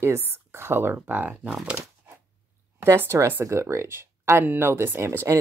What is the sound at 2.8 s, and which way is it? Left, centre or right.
Speech, right.